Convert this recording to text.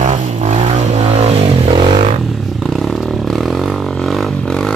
(no speech)